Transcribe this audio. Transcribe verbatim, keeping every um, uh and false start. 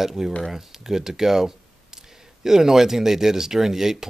We were uh, good to go. The other annoying thing they did is during the eight.